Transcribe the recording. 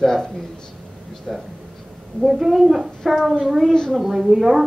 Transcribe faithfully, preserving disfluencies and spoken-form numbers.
Staff needs, your staffing needs. We're doing fairly reasonably. We aren't.